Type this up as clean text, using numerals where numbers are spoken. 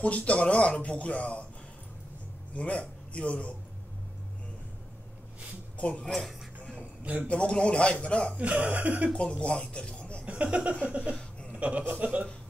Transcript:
ポチったから、僕らのね、いろいろ、今度ね、で僕の方に入るから、今度ご飯行ったりとかね。